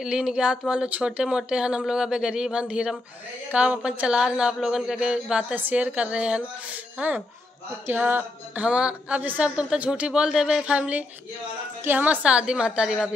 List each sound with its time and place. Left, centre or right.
0.0 s speech: centre
5.6 s speech: right
7.0 s a sound: right
8.6 s speech: right
10.6 s speech: right
11.8 s a sound: right
12.3 s speech: centre